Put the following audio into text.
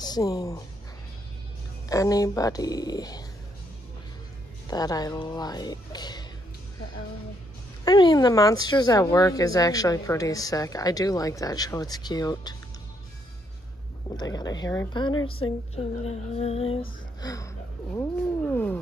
Seeing anybody that I like. I mean, The Monsters at Work is actually pretty sick. I do like that show. It's cute. They got a Harry Potter section, guys. Ooh.